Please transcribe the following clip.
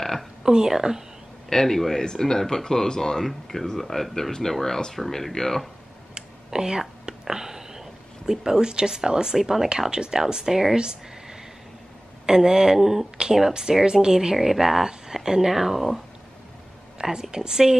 Yeah. Anyways, and then I put clothes on because there was nowhere else for me to go. Yep. We both just fell asleep on the couches downstairs and then came upstairs and gave Harry a bath. And now, as you can see,